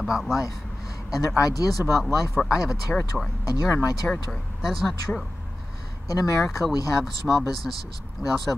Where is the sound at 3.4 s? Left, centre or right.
Left.